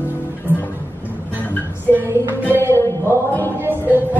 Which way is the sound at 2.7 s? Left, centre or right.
Right.